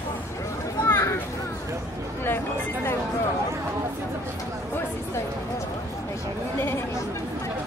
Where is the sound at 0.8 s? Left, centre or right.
Left.